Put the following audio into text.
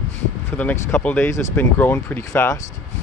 For the next couple of days, it's been growing pretty fast.